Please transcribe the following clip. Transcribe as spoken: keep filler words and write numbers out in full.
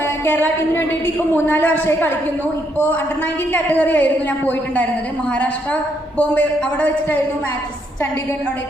കേരള ടീമിന് വേണ്ടിയിട്ട് ഇപ്പോൾ മൂന്നാല് വർഷമായി കളിക്കുന്നു. ഇപ്പോൾ under nineteen category ആയിരുന്നു ഞാൻ പോയിട്ടുണ്ടായിരുന്നത്. മഹാരാഷ്ട്ര, ബോംബെ അവിടെ വെച്ചിട്ടായിരുന്നു മാച്ചസ്. ചണ്ഡീഗഡ് അവിടെ.